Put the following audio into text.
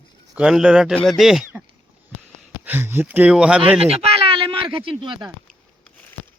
कणलं राट्याला दे, इतके वाजायले. पाला आलाय, मार खाचीन तू आता.